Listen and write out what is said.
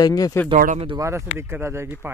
जाएंगे, फिर दौड़ा में दोबारा से दिक्कत आ जाएगी।